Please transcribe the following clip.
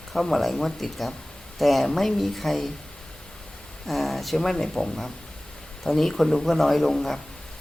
เข้ามาหลายงวดติดครับ แต่ไม่มีใคร เชื่อมั่นในผมครับ ตอนนี้คนดูก็น้อยลงครับ